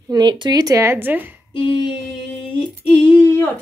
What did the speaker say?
Ni tuite aje? Hii yote.